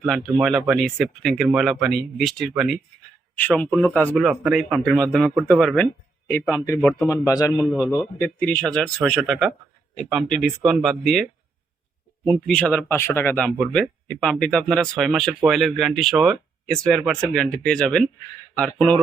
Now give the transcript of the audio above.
প্লান্টের ময়লা পানি, সেফটি ট্যাঙ্কের ময়লা পানি, বৃষ্টির পানি, সম্পূর্ণ কাজগুলো আপনারা এই পাম্পটির মাধ্যমে করতে পারবেন। এই পাম্পটির বর্তমান বাজার মূল্য হলো 33,600 টাকা। এই পাম্পটি ডিসকাউন্ট বাদ দিয়ে 29,500 টাকা দাম পড়বে। এই পাম্পটিতে আপনারা 6 মাসের কয়েলের গ্যারান্টি সহ স্পেয়ার পার্টসের গ্যারান্টি পেয়ে যাবেন। আর কোনো